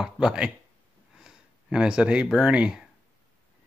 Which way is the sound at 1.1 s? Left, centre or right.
Centre.